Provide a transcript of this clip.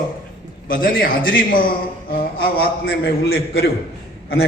બધાની હાજરીમાં આ વાતને મેં ઉલ્લેખ કર્યો. અને